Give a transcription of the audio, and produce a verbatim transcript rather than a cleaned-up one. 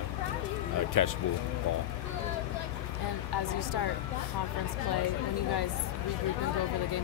a catchable ball. And as you start conference play, when you guys regroup and go over the game